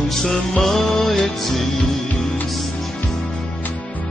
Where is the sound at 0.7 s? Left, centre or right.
Centre.